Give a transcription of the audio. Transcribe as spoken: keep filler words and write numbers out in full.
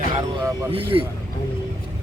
ఈ.